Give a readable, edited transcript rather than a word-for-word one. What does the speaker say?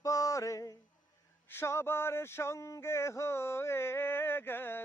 পরে সবার সঙ্গে হয়ে গেল।